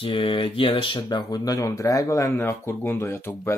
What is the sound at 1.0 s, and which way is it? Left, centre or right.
Speech, left.